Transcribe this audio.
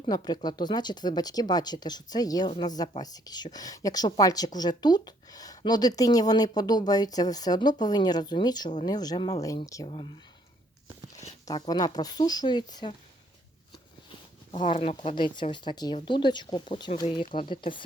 Наприклад, то значить, ви, батьки, бачите, що це є у нас запасики. Що якщо пальчик вже тут, але дитині вони подобаються, ви все одно повинні розуміти, що вони вже маленькі вам. Так, вона просушується. Гарно кладеться ось так її в дудочку, потім ви її кладете.